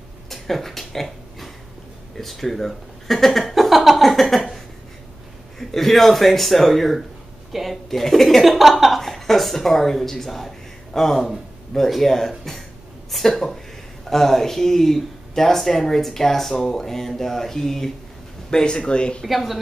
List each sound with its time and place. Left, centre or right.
0.3 s a sound: centre
2.1 s speech: centre
5.6 s speech: centre
18.5 s speech: centre
19.2 s speech: centre